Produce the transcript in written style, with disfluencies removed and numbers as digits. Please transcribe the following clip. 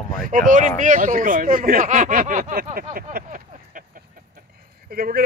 My Of owning vehicles. Lots of cars. And then we're gonna.